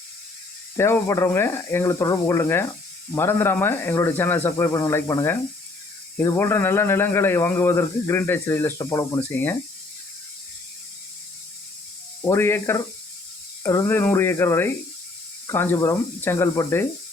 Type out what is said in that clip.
தேவைப்படுறவங்க எங்களை தொடர்பு கொள்ளுங்கள். மறந்துடாமல் எங்களுடைய சேனலை சப்ஸ்கிரைப் பண்ணுங்கள், லைக் பண்ணுங்கள். இது போன்ற நல்ல நிலங்களை வாங்குவதற்கு green touch real estate follow பண்ணி செய்யுங்க. 1 ஏக்கர் இருந்து 100 ஏக்கர் வரை காஞ்சிபுரம், செங்கல்பட்டு.